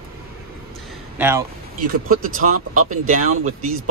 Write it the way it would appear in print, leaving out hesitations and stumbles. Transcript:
Now, you could put the top up and down with these